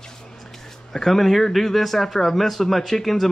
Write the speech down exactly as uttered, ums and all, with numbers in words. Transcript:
I come in here, do this after I've messed with my chickens and